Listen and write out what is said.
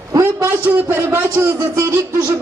Ми бачили, перебачили за цей рік дуже.